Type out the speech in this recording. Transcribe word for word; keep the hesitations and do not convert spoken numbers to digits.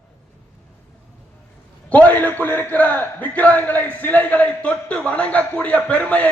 கோயிலுக்குள் இருக்கிற விக்கிரகங்களை, சிலைகளை தொட்டு வணங்கக்கூடிய பெருமையை.